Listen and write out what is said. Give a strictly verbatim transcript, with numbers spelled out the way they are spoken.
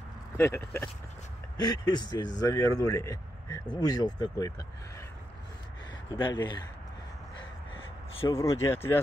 Здесь завернули в узел какой-то. Далее. Все вроде отвязано.